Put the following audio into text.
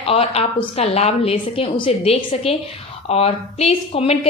और आप उसका लाभ ले सकें, उसे देख सकें। और प्लीज़ कमेंट।